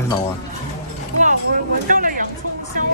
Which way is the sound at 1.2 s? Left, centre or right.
Right.